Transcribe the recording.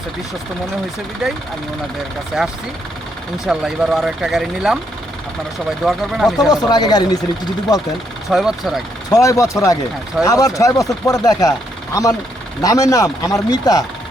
বিশ্বস্ত মনে হয়েছে বিদায় আমি ওনাদের কাছে আসছি। ইনশাল্লাহ এবারও আরো একটা গাড়ি নিলাম। আপনারা সবাই দোয়া করবেন। আমি যেন কত বছর আগে গাড়ি নিয়েছেন একটু যদি বলতেন? 6 বছর আগে। 6 বছর আগে। হ্যাঁ, 6 বছর। আবার 6 বছর পরে দেখা। আমার নামে নাম আমার মিতা।